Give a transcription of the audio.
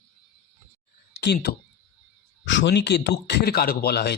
কিন্তু শনিকে দুঃখের কারক বলা হয়ে।